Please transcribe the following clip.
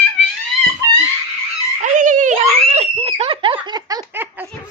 এই, এই, এই, এই, গেল, গেল, গেল।